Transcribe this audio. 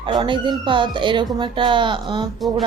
আর অনেক দিন পর এরকম একটা প্রোগ্রাম।